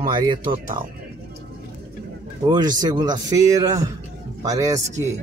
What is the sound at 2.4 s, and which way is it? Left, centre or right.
A man's voice, centre.